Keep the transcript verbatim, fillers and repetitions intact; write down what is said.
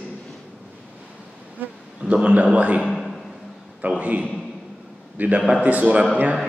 Untuk mendakwahi tauhid. Didapati suratnya.